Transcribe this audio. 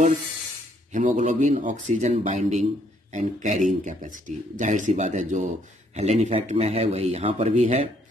Hemoglobin oxygen binding and carrying capacity. जाहिर सी बात है जो हेल्डेन इफेक्ट में है वही यहाँ पर भी है।